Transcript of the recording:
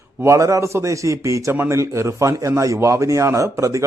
വളരാട് സ്വദേശി പീച്ചമണ്ണിൽ ഇർഫാൻ എന്ന യുവാവിനെയാണ് പ്രതികൾ